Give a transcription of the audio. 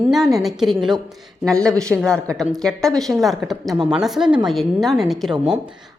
என்ன நினைக்கிறீங்களோ, நல்ல விஷயங்களாக இருக்கட்டும் கெட்ட விஷயங்களாக இருக்கட்டும், நம்ம மனசில் நம்ம என்ன நினைக்கிறோமோ.